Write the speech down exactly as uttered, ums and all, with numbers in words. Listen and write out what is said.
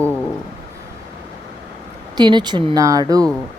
తినుచున్నాడు.